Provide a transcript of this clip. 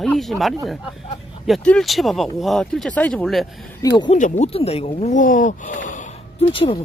이게 말이 되나. 야, 뜰채 봐봐. 와, 뜰채 사이즈 볼래? 이거 혼자 못 든다, 이거. 우와. 뜰채 봐봐.